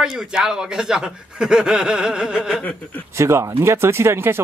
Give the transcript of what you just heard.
有家了，我跟你讲。谢哥，你该争气点，你看小。